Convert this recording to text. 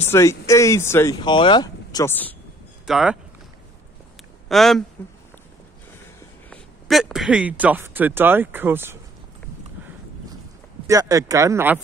See Easyhire just there. Bit peed off today because yet again I've